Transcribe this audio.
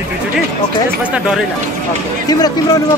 दुईचोटि। त्यसपछि त डरै लाग्यो। तिम्रो अनुभव?